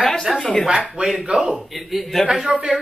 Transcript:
That's a whack way to go. That's your favorite.